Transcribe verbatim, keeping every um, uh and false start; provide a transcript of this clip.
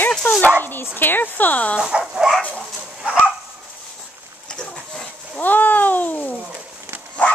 Careful, ladies, careful. Whoa.